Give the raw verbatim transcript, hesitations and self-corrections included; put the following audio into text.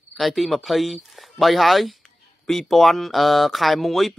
ថ្ងៃទីម្ភៃបីហើយ ពីរពាន់ ខែមួយ។